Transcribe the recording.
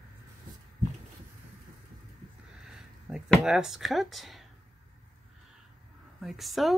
Like the last cut, like so.